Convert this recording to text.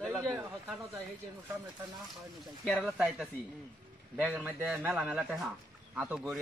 এই যে থানা যায়, এই যে সামনে থানা হয় না যাই। কেরালা চাইতাছি, ব্যাগের মধ্যে মেলা মেলা টেহা আতো গড়ি।